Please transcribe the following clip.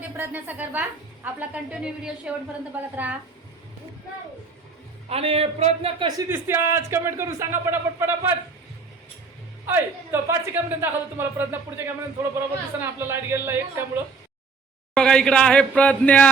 प्रज्ञाचा गरबा आपला continue video शेवटपर्यंत बघत राहा. आणि प्रज्ञा कशी दिसते आज, कमेंट करून सांगा पटापट पटापट. ऐ तर पाचशे कॅमेऱ्याने दाखवतो तुम्हाला प्रज्ञा. पुढच्या कॅमेऱ्याने थोडं बरोबर दिसत नाही, आपलं लाईट गेलेला एक, त्यामुळं. बघा, इकडं आहे प्रज्ञा.